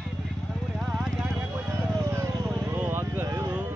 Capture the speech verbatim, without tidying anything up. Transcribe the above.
ओ आगे है।